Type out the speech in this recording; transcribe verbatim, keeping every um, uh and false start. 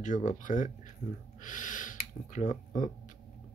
Job après. Donc là, hop.